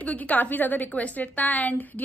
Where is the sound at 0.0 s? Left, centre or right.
Left.